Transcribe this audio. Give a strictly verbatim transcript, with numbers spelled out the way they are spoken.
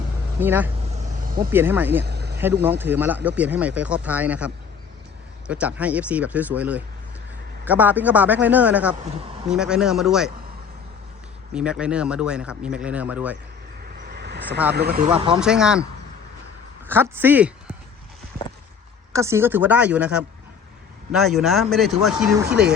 นี่นะ ผมเปลี่ยนให้ใหม่เนี่ย ให้ลูกน้องถือมาแล้วเดี๋ยวเปลี่ยนให้ใหม่ไฟครอบท้ายนะครับ เดี๋ยวจัดให้ FC แบบสวยๆเลย กระบะเป็นกระบะแม็กไลเนอร์นะครับ มีแม็กไลเนอร์มาด้วย มีแม็กไลเนอร์มาด้วยนะครับ มีแม็กไลเนอร์มาด้วย สภาพรถก็ถือว่าพร้อมใช้งาน คัสซี คัสซีก็ถือว่าได้อยู่นะครับ ได้อยู่นะ ไม่ได้ถือว่าขี้ริ้วขี้เหร่